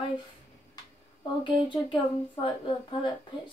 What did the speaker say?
Or go to a gunfight with a pellet pit.